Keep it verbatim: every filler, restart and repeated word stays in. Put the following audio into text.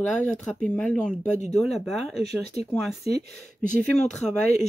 Là, j'ai attrapé mal dans le bas du dos là-bas. Je suis restée coincée. Mais j'ai fait mon travail.